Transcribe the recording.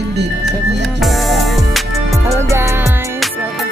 Hello guys, welcome.